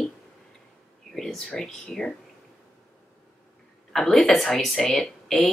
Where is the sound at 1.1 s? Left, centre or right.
Centre.